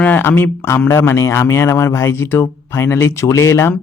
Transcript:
আমরা মানে আমি আর আমার ভাইজি তো ফাইনালি চলে এলাম।